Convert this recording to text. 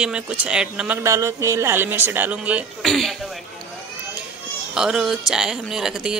मैं कुछ ऐड नमक डालूंगी, लाल मिर्च डालूंगी और चाय हमने रख दी है।